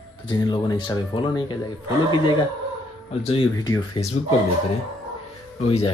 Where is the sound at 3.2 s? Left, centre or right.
Centre.